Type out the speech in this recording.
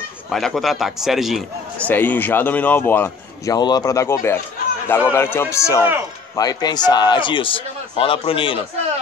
Vai dar contra-ataque, Serginho. Serginho já dominou a bola. Já rolou para Dagoberto. Dagoberto tem opção. Vai pensar, Adilson. Rola pro Nino.